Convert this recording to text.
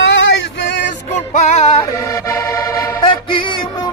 Vais desculpar aqui o meu.